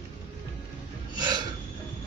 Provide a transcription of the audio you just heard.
(no speech)